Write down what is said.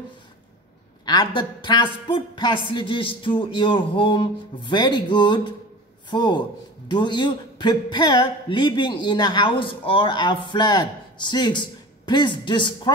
Are the transport facilities to your home very good? 4. Do you prefer living in a house or a flat? 6. Please describe.